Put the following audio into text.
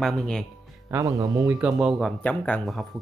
30.000. Đó, mọi người mua nguyên combo gồm chống cần và hộp phụ.